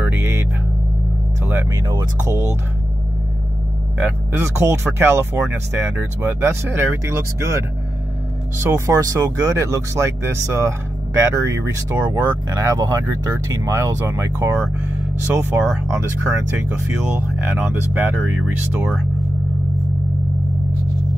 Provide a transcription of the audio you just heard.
38 to let me know it's cold. Yeah, this is cold for California standards, but that's it. Everything looks good. So far, so good. It looks like this battery restore worked, and I have 113 miles on my car so far on this current tank of fuel and on this battery restore.